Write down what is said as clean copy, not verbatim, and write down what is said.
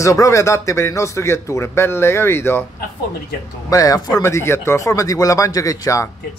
Sono proprio adatte per il nostro chiattone, belle, capito? A forma di chiattone. Beh, a forma di chiattone, a forma di quella pancia che c'ha.